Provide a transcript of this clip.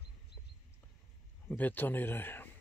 Betoniraju.